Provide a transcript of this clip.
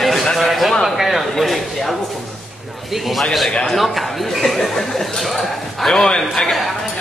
Home, Home, que te cagues. No acabis. Un moment.